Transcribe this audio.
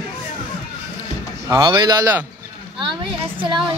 हाँ भाई लाला। हाँ भाई, अस्सलाम।